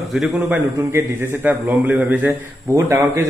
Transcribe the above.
যদি কোনোবাই নতুনকৈ ডিজে ছেটআপ ল'ম বুলি ভাবিছে, বহুত ডাঙৰকৈ।